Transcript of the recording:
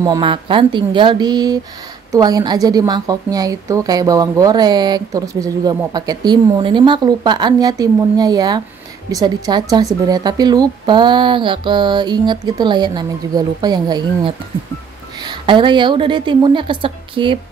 Mau makan tinggal dituangin aja di mangkoknya itu, kayak bawang goreng, terus bisa juga mau pakai timun. Ini mah kelupaan ya timunnya ya, bisa dicacah sebenarnya, tapi lupa, nggak keinget gitu lah ya, namanya juga lupa ya nggak inget. Akhirnya ya udah deh timunnya keskip.